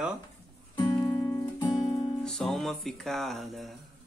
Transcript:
Ó. Só uma ficada.